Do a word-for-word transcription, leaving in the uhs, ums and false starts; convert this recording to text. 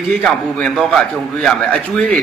ကြေးကြောင့်ပူပင်သောကကြုံတွေ့ရမယ်အကြွေးတွေ။